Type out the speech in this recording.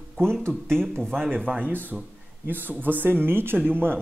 Quanto tempo vai levar isso? Isso você emite ali uma,